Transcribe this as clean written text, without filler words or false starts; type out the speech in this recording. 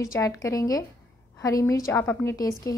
मिर्च ऐड करेंगे। हरी मिर्च आप अपने टेस्ट के।